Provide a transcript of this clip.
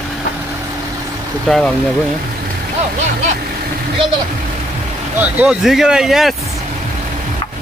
त्यो टायर हाल्ने भयो यहाँ। ओ झिकेर यस।